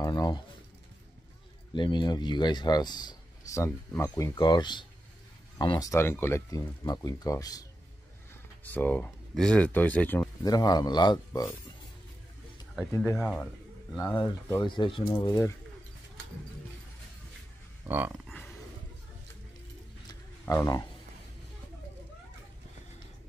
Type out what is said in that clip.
I don't know. Let me know if you guys have some McQueen cars. I'm gonna start collecting McQueen cars. So this is the toy section. They don't have a lot, but I think they have another toy section over there. I don't know.